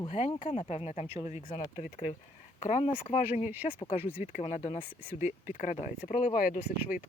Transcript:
Тугенька, напевне, там чоловік занадто відкрив кран на скважині. Зараз покажу, звідки вона до нас сюди підкрадається. Проливає досить швидко.